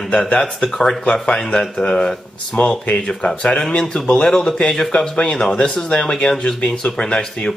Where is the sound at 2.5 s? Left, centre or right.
Left.